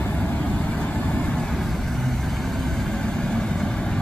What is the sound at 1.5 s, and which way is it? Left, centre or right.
Vehicle, centre.